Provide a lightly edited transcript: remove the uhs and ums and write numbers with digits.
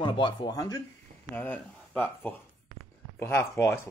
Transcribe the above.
Want to buy it for 100, no, but for half price.